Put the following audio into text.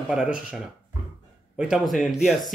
Para Rosh Hashanah. Hoy estamos en el día